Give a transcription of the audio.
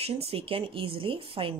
We can easily find.